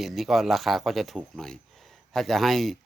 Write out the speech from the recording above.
ห็นนี่ก็ราคาก็จะถูกหน่อย ถ้าจะให้